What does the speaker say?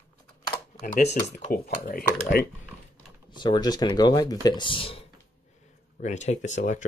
And this is the cool part right here, right? So we're just gonna go like this. We're gonna take this